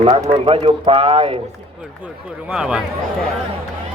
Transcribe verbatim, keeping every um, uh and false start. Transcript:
นักล้นพายุปลาย พูดพูดพูดลงมาว่ะ